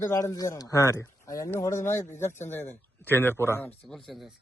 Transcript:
ಬೇಡ ಅಂದಿದ್ದಾರೆ. ಹಾಂ ರೀ. ಆ ಎಣ್ಣೆ ಹೊಡೆದ ಮ್ಯಾಗ ರಿಸಲ್ಟ್ ಚಂದ ಇದೆ. ಚೇಂಜರ್ ಪೂರ. Full change.